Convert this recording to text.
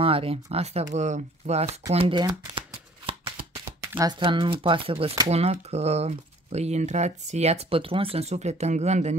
Mare. Asta vă ascunde. Asta nu poate să vă spună că îi intrați, i-ați pătruns în suflet, în gând, în